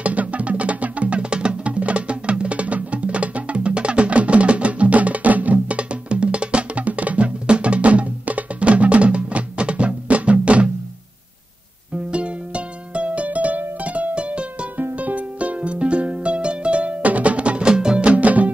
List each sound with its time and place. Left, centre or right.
0.0 s music: right
11.9 s music: right